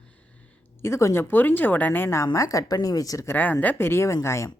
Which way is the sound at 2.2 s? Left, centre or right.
Left.